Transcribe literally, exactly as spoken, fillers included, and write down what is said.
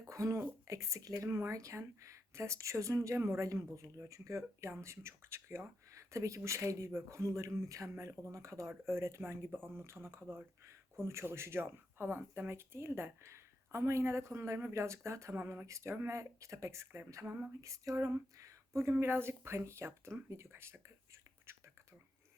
Konu eksiklerim varken test çözünce moralim bozuluyor. Çünkü yanlışım çok çıkıyor. Tabii ki bu şey değil, böyle konularım mükemmel olana kadar, öğretmen gibi anlatana kadar konu çalışacağım falan demek değil de. Ama yine de konularımı birazcık daha tamamlamak istiyorum ve kitap eksiklerimi tamamlamak istiyorum. Bugün birazcık panik yaptım. Video kaç dakika? Üç buçuk dakika, tamam.